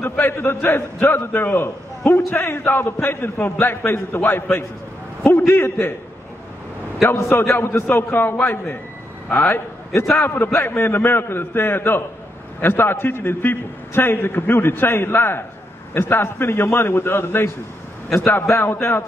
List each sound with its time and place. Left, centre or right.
0.2 s a man's voice: left
7.2 s a man's voice: left